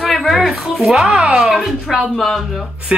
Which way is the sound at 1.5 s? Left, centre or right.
Centre.